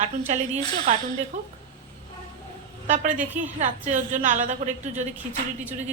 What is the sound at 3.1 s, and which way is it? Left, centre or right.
Speech, centre.